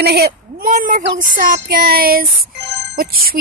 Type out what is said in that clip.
Gonna hit one more Pokestop, guys, which we